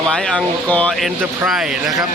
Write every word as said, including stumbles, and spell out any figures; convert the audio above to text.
วายอังกอร์เอ็นเตอร์ไพรส์นะครับ